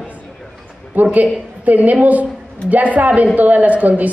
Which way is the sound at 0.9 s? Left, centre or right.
Right.